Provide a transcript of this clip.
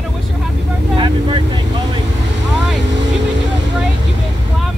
Wish her happy birthday. Happy birthday, Chloe. All right, you've been doing great. You've been climbing.